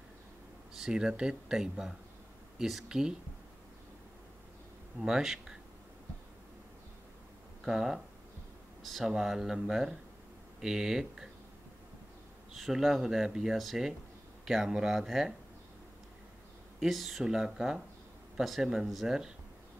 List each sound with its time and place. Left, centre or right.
0.7 s speech: centre
5.0 s speech: centre
7.6 s speech: centre
12.5 s speech: centre
16.8 s speech: centre